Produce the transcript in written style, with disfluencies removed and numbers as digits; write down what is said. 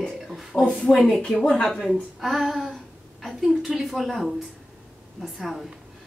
Ofweneke, what happened? I think tuli fall out, Masawe.